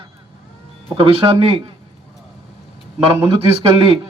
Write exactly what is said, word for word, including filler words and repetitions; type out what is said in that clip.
ఒక విషయాన్ని మనం ముందు తీసుకెళ్ళి.